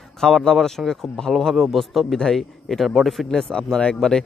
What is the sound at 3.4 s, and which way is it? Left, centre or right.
Speech, centre.